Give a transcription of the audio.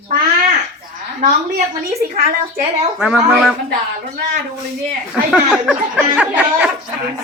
ป้า น้องเรียกมานี่สิคะแล้วเจ๊แล้ว มามามามา มันด่าแล้วหน้าดูเลยเนี่ย ไปไหนรู้จักการเลย